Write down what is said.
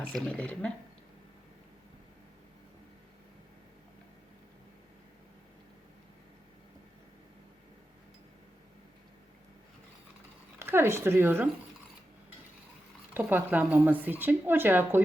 Malzemelerimi. Karıştırıyorum. Topaklanmaması için ocağa koyup.